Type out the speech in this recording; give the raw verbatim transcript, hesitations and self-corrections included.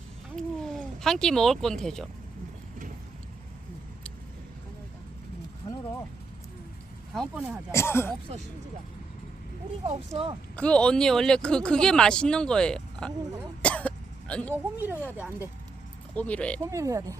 한 끼 먹을 건 되죠. 응, 가늘어. 다음번에 하자. 없어, 심지가. 뿌리가 없어. 그 언니 원래 그 그게 맛있는 거예요. 아, 이거 호미로 해야 돼, 안 돼. 호미로 해. 호미로 해야 돼.